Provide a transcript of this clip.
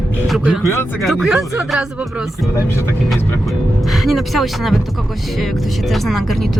Drukujące garnitury. Drukujące od razu po prostu. Wydaje mi się, że takich miejsc brakuje. Nie napisałeś się nawet do kogoś, kto się też zna na garniturach.